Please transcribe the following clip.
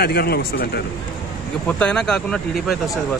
అధికారంలోకి వస్తుంది అంటారు? ఇక పొత్తు అయినా కాకుండా టీడీపీ అయితే వస్తుంది.